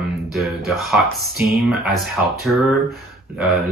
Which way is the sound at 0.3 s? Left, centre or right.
Centre.